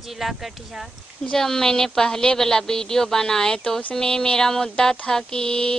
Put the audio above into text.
जिला कटिहार। जब मैंने पहले वाला वीडियो बनाए तो उसमें मेरा मुद्दा था कि।